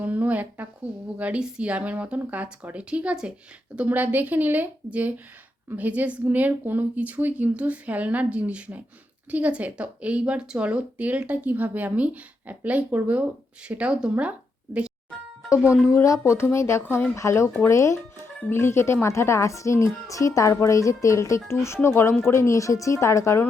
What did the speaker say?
জন্য একটা খুব উপকারী সিরামের মতন কাজ করে, ঠিক আছে? তো তোমরা দেখে নিলে যে ভেজেস গুণের কোনো কিছুই কিন্তু ফেলনার জিনিস নয়, ঠিক আছে? তো এইবার চলো তেলটা কিভাবে আমি অ্যাপ্লাই করবো সেটাও তোমরা দেখে। তো বন্ধুরা, প্রথমেই দেখো আমি ভালো করে বিলি কেটে মাথাটা আঁচড়ে নিচ্ছি। তারপরে এই যে তেলটা একটু উষ্ণ গরম করে নিয়ে এসেছি, তার কারণ।